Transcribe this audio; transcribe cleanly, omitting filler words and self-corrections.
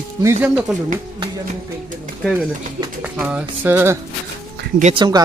Museum dé okolo ni? Museum dé ké gele. Sé gate sém.